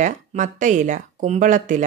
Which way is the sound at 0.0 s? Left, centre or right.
Right.